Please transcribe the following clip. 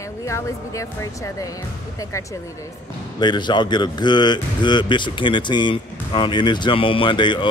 And we always be there for each other, and we thank our cheerleaders. Ladies, y'all get a good, good Bishop Kenny team in this gym on Monday.